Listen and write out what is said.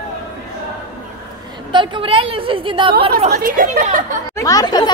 Только в реальной жизни наоборот. Смотри на меня. Марта.